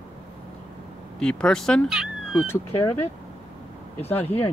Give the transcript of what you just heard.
The person who took care of it is not here.